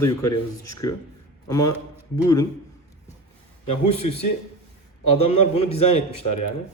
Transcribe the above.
Da yukarıya hızlı çıkıyor. Ama bu ürün ya hususi adamlar bunu dizayn etmişler yani.